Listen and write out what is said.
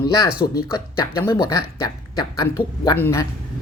ล่าสุดนี้ก็จับยังไม่หมดฮะจับกันทุกวันฮะ